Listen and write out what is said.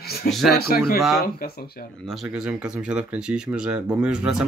Że kurwa. Ziomka sąsiada. Naszego ziomka sąsiada wkręciliśmy, że... Bo my już wracamy.